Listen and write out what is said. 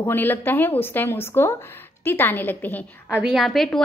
होने लगता है, उस टाइम उसको टीथ आने लगते हैं। अभी यहाँ पे 2।